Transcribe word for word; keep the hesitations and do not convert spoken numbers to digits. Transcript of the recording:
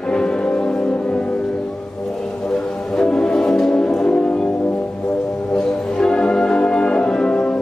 (no speech)